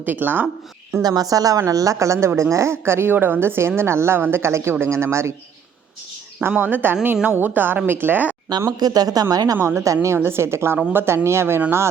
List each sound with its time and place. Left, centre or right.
0.0 s speech: right
1.0 s a woman's voice: right
6.6 s speech: right
8.8 s speech: right
9.6 s speech: right
10.2 s speech: right